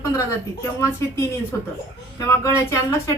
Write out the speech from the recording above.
15 जाती, तेव्हाच हे 3 इंच होतं. तेव्हा गळ्याची आणि लक्षात.